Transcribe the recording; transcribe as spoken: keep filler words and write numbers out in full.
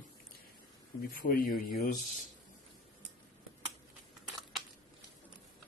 Before you use.